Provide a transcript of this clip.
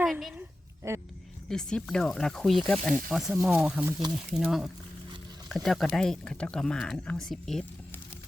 ได้ 10 ดอกละ คุยกับอัน อสม. ค่ะเมื่อกี้นี่พี่น้อง เขาเจ้าก็ได้ เขาเจ้าก็หมาน เอา 11